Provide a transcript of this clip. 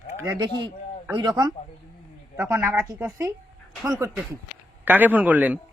যে দেখি ওই রকম, তখন আমরা কি করছি, ফোন করতেছি। কাকে ফোন করলেন?